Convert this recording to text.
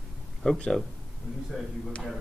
Hope so. When you say if you look at it.